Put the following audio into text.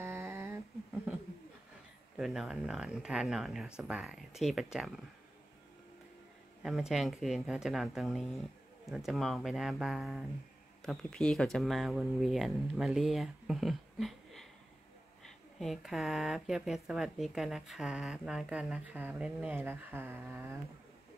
บ ดูนอนนอนท่านอนเขาสบายที่ประจำ ถ้าไม่ใช่กลางคืนเขาจะนอนตรงนี้ เราจะมองไปหน้าบ้าน เพราะพี่ๆเขาจะมาวนเวียนมาเรียก เฮ้ครับเพียวเพชรสวัสดีกันนะครับนอนกันนะครับเล่นเหนื่อยแล้วครับ